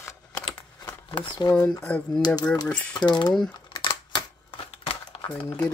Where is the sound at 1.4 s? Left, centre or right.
Left.